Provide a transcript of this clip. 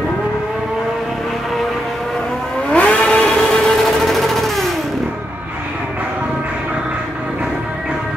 (no speech)